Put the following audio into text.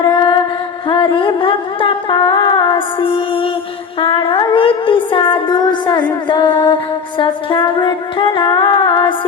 हरिभक्ता पासी, आळविती साधू संत सख्या विठ्ठलासी.